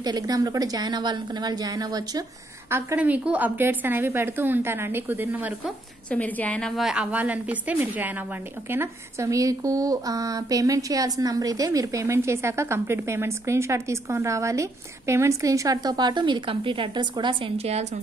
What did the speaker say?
టెలిగ్రామ్లో కూడా జాయిన్ అవ్వాలనుకునే వాళ్ళు జాయిన్ అవ్వచ్చు. అక్కడ మీకు అప్డేట్స్ అనేవి పెడుతూ ఉంటానండి కుదిరిన వరకు. సో మీరు జాయిన్ అవ్వాలనిపిస్తే మీరు జాయిన్ అవ్వండి, ఓకేనా. సో మీకు పేమెంట్ చేయాల్సిన నెంబర్ ఇదే. మీరు పేమెంట్ చేశాక complete payment screen shot తీసుకొని రావాలి. పేమెంట్ స్క్రీన్ షాట్తో పాటు మీరు కంప్లీట్ అడ్రస్ కూడా సెండ్ చేయాల్సి ఉంటుంది.